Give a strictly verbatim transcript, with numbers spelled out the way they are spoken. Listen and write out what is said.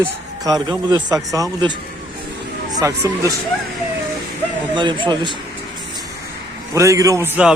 Karga mıdır, saksağı mıdır? Saksı mıdır? Onlar yemiş olabilir. Buraya giriyormuşuz abi.